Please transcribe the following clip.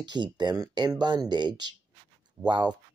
Keep them in bondage while